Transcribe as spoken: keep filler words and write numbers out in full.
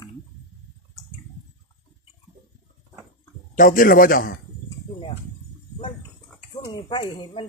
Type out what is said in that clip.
เจ้ากินแล้วบ่เจ้าฮะ กินแล้ว มันช่วงนี้ไฟเห็นมัน